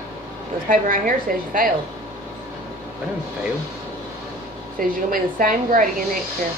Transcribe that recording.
This paper right here says you failed. I didn't fail. Says you're going to be in the same grade again next year.